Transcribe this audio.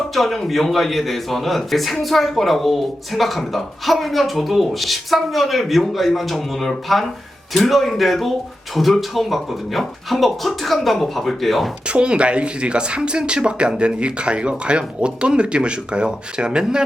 전용 미용가위에 대해서는 생소할 거라고 생각합니다. 하물며 저도 13년을 미용가위만 전문으로 판 딜러인데도 저도 처음 봤거든요. 한번 커트감도 한번 봐볼게요. 총 날 길이가 3cm 밖에 안 되는 이 가위가 과연 어떤 느낌을 줄까요? 제가 맨날